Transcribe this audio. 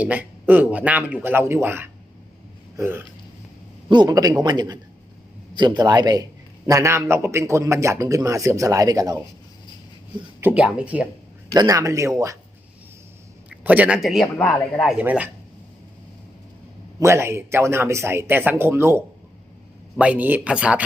เห็นไหมเออว่านามมันอยู่กับเรานี่หว่า เออ รูปมันก็เป็นของมันอย่างนั้น เสื่อมสลายไปนามเราก็เป็นคนบัญญัติมันขึ้นมาเสื่อมสลายไปกับเรา ทุกอย่างไม่เที่ยง แล้วนามมันเร็วอ่ะ เพราะฉะนั้นจะเรียกมันว่าอะไรก็ได้ใช่ไหมล่ะ เมื่อไหร่จะเอานามไปใส่ แต่สังคมโลก ใบนี้ภาษาไทย